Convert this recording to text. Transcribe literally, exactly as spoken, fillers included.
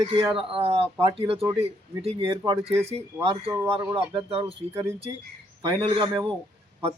రాజకీయ ఆ, పార్టీలతోటి మీటింగ్ ఏర్పాటు చేసి వారితో వారు కూడా అభ్యంతరాలు స్వీకరించి ఫైనల్గా మేము.